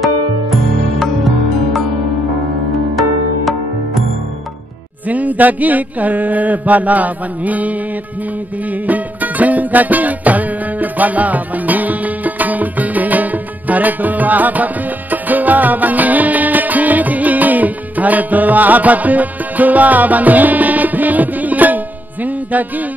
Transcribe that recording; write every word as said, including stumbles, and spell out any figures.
जिंदगी करबला वञे थींदी, जिंदगी करबला वञे थींदी, हर दुआ बद दुआ वञे थींदी, हर दुआ बद दुआ वञे थींदी, जिंदगी।